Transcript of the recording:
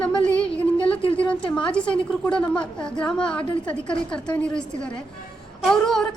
ನಮ್ಮಲ್ಲಿ ಈಗ ನಿಮಗೆಲ್ಲ ತಿಳಿದಿರುವಂತೆ ಮಾಜಿ ಸೈನಿಕರು ಕೂಡ ನಮ್ಮ ಗ್ರಾಮ ಆಡಳಿತ ಅಧಿಕಾರಿ ಕರ್ತವ್ಯ ನಿರ್ವಹಿಸ್ತಿದ್ದಾರೆ. ಅವರು ಅವರ.